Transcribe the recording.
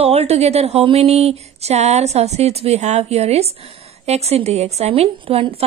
Altogether, how many chairs or seats we have here is x into x. I mean